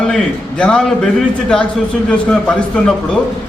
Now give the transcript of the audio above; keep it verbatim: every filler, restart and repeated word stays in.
జనాల్ని బెదిరించి ట్యాక్స్ వసూలు చేసుకునే పరిస్థితి ఉన్నప్పుడు.